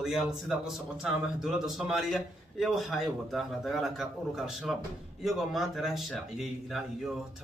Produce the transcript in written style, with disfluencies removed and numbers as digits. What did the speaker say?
Odayaal, sidaa uga socotaama dowladda Soomaaliya ayaa waxa ay wadaa la dagaalanka ururka Al-Shabaab, iyagoo maantana shaaciyey ilaa iyo.